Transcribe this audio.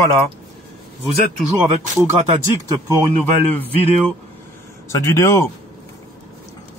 Voilà, vous êtes toujours avec Ograt Addict pour une nouvelle vidéo. Cette vidéo,